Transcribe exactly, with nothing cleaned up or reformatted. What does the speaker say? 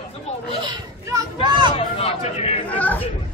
Come on, Will. Get off the rope! Take your hands.